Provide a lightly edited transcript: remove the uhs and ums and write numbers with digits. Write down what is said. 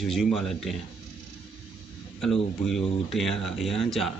YouTube မှာလည်းတင်အဲ့လိုဗီဒီယိုတင်ရတာအရမ်းကြာ။